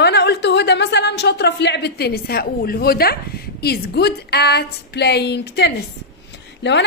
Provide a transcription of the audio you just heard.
أنا قلت هدى مثلا شاطرة في لعب التنس، هقول هدى is good at playing tennis. لو أنا.